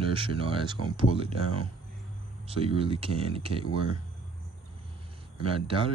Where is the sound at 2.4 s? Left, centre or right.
Centre.